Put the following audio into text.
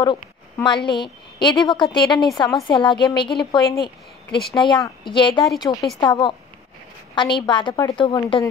మళ్ళీ ఇది ఒక తీరని సమస్యలాగే మిగిలిపోయింది. కృష్ణయ్య ఏ దారి చూపిస్తావో అని బాధపడుతూ ఉంటుంది.